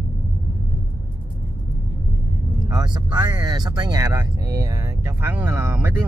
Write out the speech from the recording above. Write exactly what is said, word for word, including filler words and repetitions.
Thôi sắp tới sắp tới nhà rồi thì cho phắn là mấy tiếng.